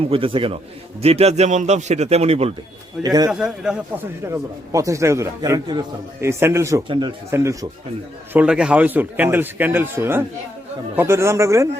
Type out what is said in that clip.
কইতেছে কেন? যেটা যেমন দাম সেটা তেমনই বলবে। এখানে এটা আছে 85 টাকা জোড়া। 85 টাকা জোড়া। গ্যারান্টি ব্যবস্থা। এই sandal shoe. Sandal shoe. Sandal shoe. সোলটাকে হাওয়াই soul, candle shoe না? কত এটা দাম রাখলেন?